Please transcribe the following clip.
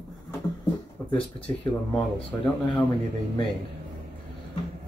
Of this particular model, so I don't know how many they made.